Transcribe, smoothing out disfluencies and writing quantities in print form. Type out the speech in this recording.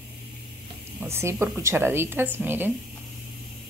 Así por cucharaditas, miren.